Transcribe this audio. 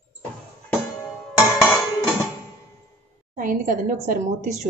అయింది కదండి, ఒకసారి మూత తీసి.